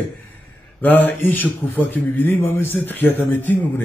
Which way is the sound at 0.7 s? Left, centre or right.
Left.